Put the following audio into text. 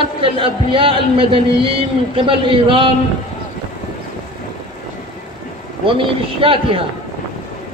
قتل الأبرياء المدنيين من قبل إيران وميليشياتها.